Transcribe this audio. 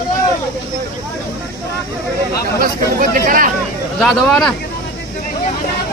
जाधव ना.